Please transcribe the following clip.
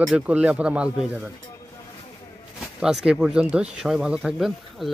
যোগাযোগ করলে আপনারা মাল পেয়ে যাবেন। তো আজকে এই পর্যন্ত, সবাই ভালো থাকবেন। আল্লাহ।